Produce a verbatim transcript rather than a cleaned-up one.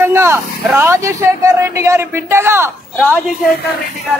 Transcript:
రాజశేఖర్ రెడ్డి గారి బిడ్డగా రాజశేఖర్ రెడ్డి గారి.